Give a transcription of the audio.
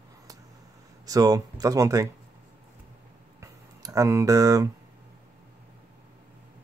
So that's one thing. And.